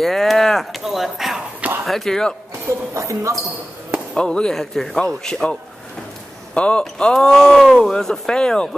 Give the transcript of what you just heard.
Yeah. Hector, you're up. I pulled the fucking muscle. Oh, look at Hector. Oh, shit. Oh. Oh, oh, it was a fail.